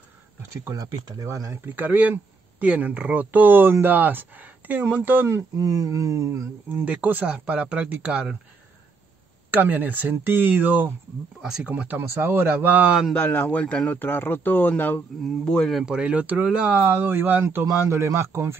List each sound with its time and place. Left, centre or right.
0.7 s speech: right
1.2 s speech: right
1.7 s speech: right
5.6 s speech: right
6.7 s speech: right
9.5 s speech: right
11.4 s speech: centre
11.7 s speech: right
12.0 s speech: right
13.2 s speech: left
15.4 s speech: centre
15.8 s speech: centre; by 17.6 s right
17.6 s speech: right